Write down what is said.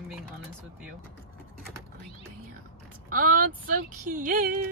I'm being honest with you. Like, damn. Oh, it's so cute.